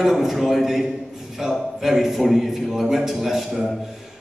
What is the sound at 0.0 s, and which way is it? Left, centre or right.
A man's voice, centre.